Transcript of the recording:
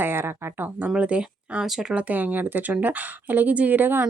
തയ്യാറാക്കാം കേട്ടോ. നമ്മളിതേ ആവശ്യമായിട്ടുള്ള തേങ്ങ എടുത്തിട്ടുണ്ട്. അല്ലെങ്കിൽ ജീരകമാണ്.